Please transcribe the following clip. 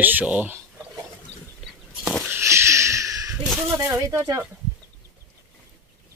Số.